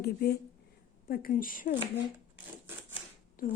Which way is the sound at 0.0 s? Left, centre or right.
Left.